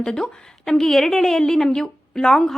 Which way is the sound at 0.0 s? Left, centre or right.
Left.